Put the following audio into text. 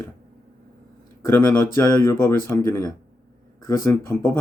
그러면 어찌하여 율법을 섬기느냐? 그것은 범법.